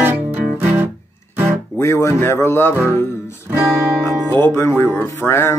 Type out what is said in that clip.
We were never lovers. I'm hoping we were friends.